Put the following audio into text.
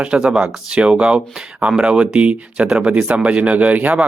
महाराष्ट्राचा भाग, शेवगाव, अमरावती, छत्रपती संभाजीनगर ह्या भागात.